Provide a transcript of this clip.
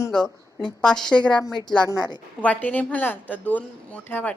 हिंग आणि 500 ग्रॅम मीठ लागणार आहे. वाटीने म्हणाल तर 2 मोठ्या वाट्या.